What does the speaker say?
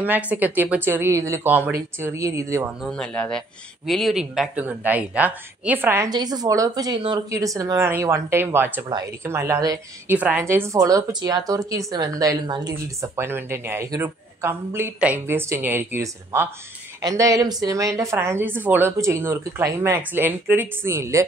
Climax ഒക്കെ എത്തിയപ്പോൾ ചെറിയ രീതിയിൽ കോമഡി ചെറിയ രീതിയിൽ വന്നു എന്നല്ലാതെ വലിയൊരു ഇമ്പാക്റ്റ് ഒന്നും ഉണ്ടായില്ല. ഈ franchise follow up ചെയ്യുന്നവർക്ക് ഈ ഒരു സിനിമ വേണമെങ്കിൽ one time watchable ആയിരിക്കും. അല്ലാതെ ഈ franchise follow up ചെയ്യാത്തവർക്ക് ഈ സിനിമ എന്തായാലും നല്ല രീതിയിൽ ഡിസപ്പോയിൻമെൻറ്റ് തന്നെയായിരിക്കും. ഒരു complete time waste തന്നെയായിരിക്കും ഈ ഒരു സിനിമ. എന്തായാലും സിനിമേന്റെ franchise follow up ചെയ്യുന്നവർക്ക് ക്ലൈമാക്സിൽ എൻഡ് ക്രെഡിറ്റ് സീനിൽ